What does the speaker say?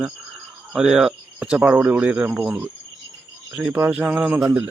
വലിയ ഒച്ചപ്പാടോട് കൂടിയൊക്കെയാണ് പോകുന്നത്. പക്ഷേ ഈ പ്രാവശ്യം അങ്ങനെയൊന്നും കണ്ടില്ല.